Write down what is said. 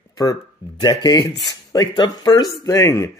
for decades? Like the first thing.